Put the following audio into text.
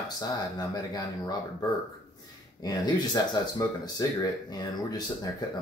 Outside, and I met a guy named Robert Burke, and he was just outside smoking a cigarette, and we're just sitting there cutting up.